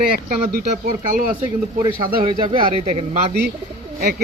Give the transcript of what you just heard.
একটা না দুইটা পর কালো আছে, কিন্তু পরে সাদা হয়ে যাবে। আর এই দেখেন মাদি।